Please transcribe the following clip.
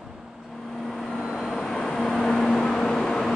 (no speech)